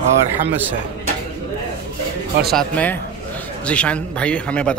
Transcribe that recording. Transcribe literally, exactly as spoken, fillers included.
और हमस है और साथ में जीशान भाई हमें बता।